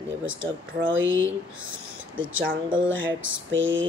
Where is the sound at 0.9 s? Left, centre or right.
Right.